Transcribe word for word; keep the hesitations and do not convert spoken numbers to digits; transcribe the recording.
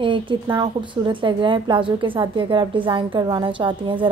कितना खूबसूरत लग रहा है। प्लाजो के साथ भी अगर आप डिज़ाइन करवाना चाहती हैं ज़रा।